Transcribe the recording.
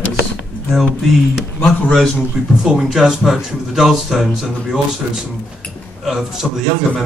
There'll be Michael Rosen will be performing jazz poetry with the Dullstones, and there'll be also some of the younger members.